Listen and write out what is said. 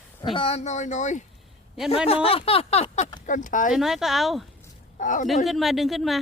อ่าน้อยน้อย เนี่ยน้อยน้อย กันไทย น้อยๆก็เอา เอา ดึงขึ้นมาดึงขึ้นมา